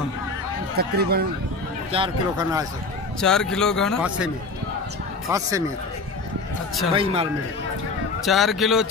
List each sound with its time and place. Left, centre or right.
0.7 s speech: right
1.9 s a man's voice: centre
3.2 s a man's voice: centre
5.3 s a man's voice: centre
6.9 s a man's voice: centre
8.3 s a man's voice: centre